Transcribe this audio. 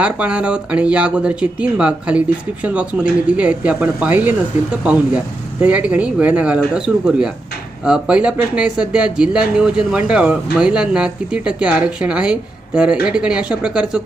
4 पाहणार आहोत आणि या अगोदरचे 3 भाग खाली डिस्क्रिप्शन बॉक्समध्ये मी दिले आहेत, ते आपण पाहिले नसतील तर पाहून घ्या. तर या ठिकाणी वेळ न घालवता सुरू करूया. पहिला प्रश्न आहे, सध्या जिल्हा नियोजन मंडळावर महिलांना किती टक्के आरक्षण आहे? तर या ठिकाणी अशा प्रकारचं.